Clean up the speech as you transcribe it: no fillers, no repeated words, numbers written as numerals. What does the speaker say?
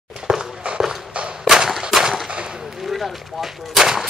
We got a quad.